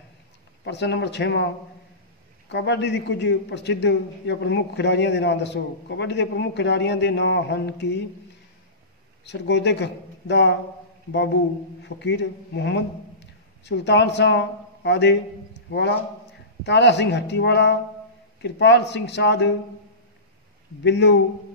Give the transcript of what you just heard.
प्रश्न नंबर 6वां, कबड्डी की कुछ प्रसिद्ध या प्रमुख खिडारियों के नाम दसो। कबड्डी के प्रमुख खिडारियों के नाम हन कि सरगोधे दा बाबू फकीर मोहम्मद, सुल्तान शाह आदे वाला, तारा सिंह हट्टी वाला, कृपाल सिंह साध, बिल्लू।